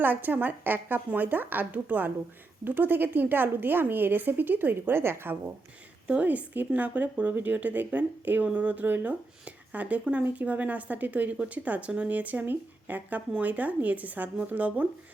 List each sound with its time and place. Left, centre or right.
0.0 s a woman's voice: right
6.1 s speech: right